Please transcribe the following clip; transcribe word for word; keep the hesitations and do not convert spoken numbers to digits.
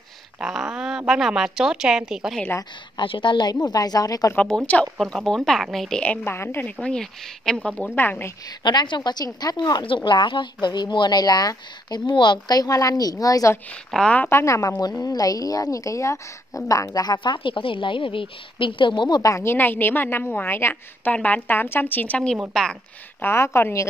Đó, bác nào mà chốt cho em thì có thể là à, chúng ta lấy một vài giọt đây, còn có bốn chậu, còn có bốn bảng này để em bán rồi này các bác nhìn này. Em có bốn bảng này, nó đang trong quá trình thắt ngọn rụng lá thôi, bởi vì mùa này là cái mùa cây hoa lan nghỉ ngơi rồi. Đó, bác nào mà muốn lấy những cái bảng giả Hòa Phát thì có thể lấy, bởi vì bình thường mỗi một bảng như này nếu mà năm ngoái đã toàn bán tám trăm chín trăm nghìn một bảng. Đó, còn những